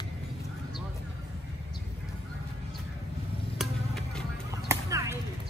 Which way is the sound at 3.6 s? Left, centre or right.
Centre.